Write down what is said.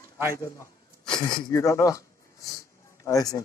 I don't know. You don't know? I think.